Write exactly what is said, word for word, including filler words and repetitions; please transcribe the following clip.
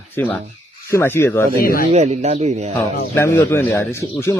ရှေ့မှာရှေ့မှာရှိရဆိုတာသိတယ် ဒီပဲလေလမ်းတွေ့နေရ ဟုတ်လှမ်းပြီးတော့တွေ့နေတာရှေ့မှာ။